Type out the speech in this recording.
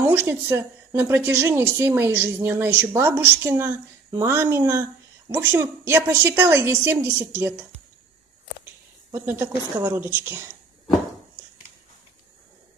Помощница на протяжении всей моей жизни. Она еще бабушкина, мамина. В общем, я посчитала, ей 70 лет. Вот на такой сковородочке.